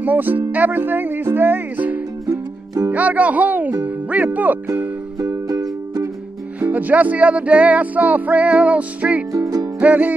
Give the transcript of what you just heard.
Most everything these days. You ought to go home, read a book. Just the other day I saw a friend on the street, and he